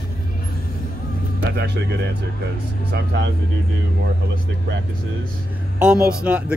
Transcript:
That's actually a good answer, because sometimes we do more holistic practices. Almost not. The